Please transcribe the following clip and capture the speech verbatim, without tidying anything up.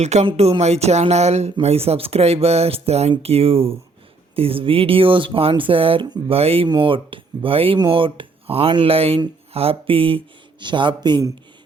Welcome to my channel, my subscribers, thank you. This video sponsor BuyMote, BuyMote online happy shopping.